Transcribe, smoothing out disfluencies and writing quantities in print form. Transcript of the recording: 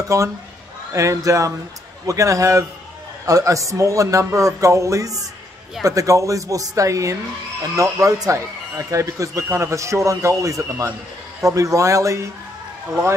On, and we're going to have a smaller number of goalies, but the goalies will stay in and not rotate, okay, because we're kind of a short on goalies at the moment. Probably Riley, Elijah.